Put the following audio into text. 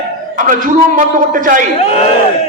আমরা জুলুম বন্ধ করতে চাই।